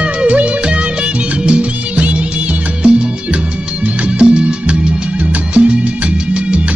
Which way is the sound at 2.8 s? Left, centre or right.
Right.